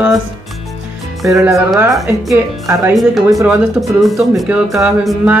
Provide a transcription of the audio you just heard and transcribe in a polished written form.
Pero la verdad es que a raíz de que voy probando estos productos me quedo cada vez más.